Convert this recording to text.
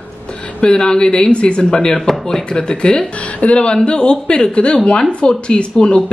இப்போ இது நாங்கள் இதையும் சீசன் பண்ணி எடுப்போம் பொரிக்கிறதுக்கு. இதில் வந்து உப்பு இருக்குது, 1/4 டீஸ்பூன் உப்பு.